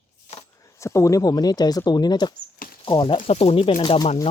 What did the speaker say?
สตูลนี่ผมไม่แน่ใจสตูลนี่น่าจะ ก่อนแล้วสตูลนี่เป็นอันดามันเนาะ